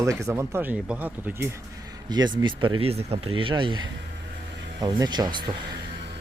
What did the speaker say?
Велике завантаження і багато, тоді є зміст, перевізник там приїжджає, але не часто.